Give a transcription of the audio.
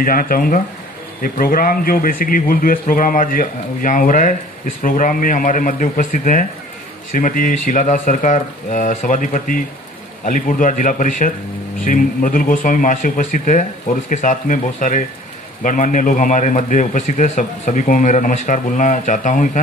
जाना चाहूँगा। ये प्रोग्राम जो बेसिकली हुल दिवस प्रोग्राम आज यहाँ हो रहा है, इस प्रोग्राम में हमारे मध्य उपस्थित हैं श्रीमती शीला दास सरकार, सभाधिपति अलीपुरद्वार जिला परिषद, श्री मृदुल गोस्वामी महाशय उपस्थित है और उसके साथ में बहुत सारे गणमान्य लोग हमारे मध्य उपस्थित है। सभी को मेरा नमस्कार बोलना चाहता हूँ।